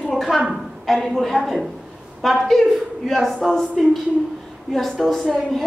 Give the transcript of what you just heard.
Will come and it will happen. But if you are still thinking, you are still saying,